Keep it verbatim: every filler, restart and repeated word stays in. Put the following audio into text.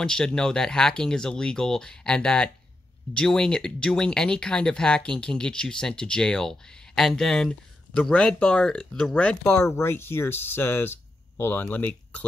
Should know that hacking is illegal and that doing doing any kind of hacking can get you sent to jail. And then the red bar the red bar right here says, hold on, let me click.